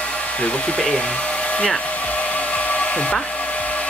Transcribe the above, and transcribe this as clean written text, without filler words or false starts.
หรือว่าคิดไปเอง เนี่ย เห็นปะ?